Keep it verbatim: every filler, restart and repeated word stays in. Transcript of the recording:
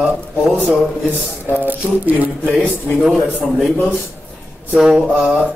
Also is, uh, should be replaced. We know that from labels. So uh,